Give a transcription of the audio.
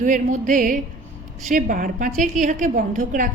দুয়ের মধ্যে সে বার পাঁচেক ইহাকে বন্ধক।